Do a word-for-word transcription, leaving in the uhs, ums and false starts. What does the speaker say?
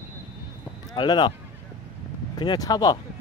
알레나, 그냥 차봐.